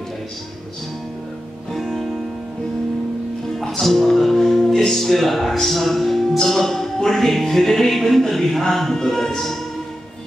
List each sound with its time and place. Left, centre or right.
1.7 s music: centre
3.5 s music: centre
4.8 s speech: centre
6.3 s music: centre